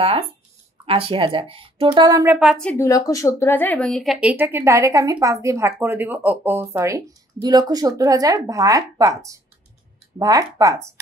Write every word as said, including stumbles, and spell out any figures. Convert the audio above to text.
Plus আশি হাজার। Total আমরা পাচ্ছি দুই লক্ষ সত্তর হাজার এবং এটাকে ডাইরেক্ট আমি পাঁচ দিয়ে ভাগ করে দিব। ও ও সরি, দুই লক্ষ সত্তর হাজার ভাগ পাঁচ ভাগ পাঁচ।